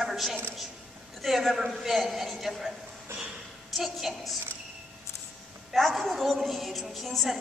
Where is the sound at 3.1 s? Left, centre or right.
Right.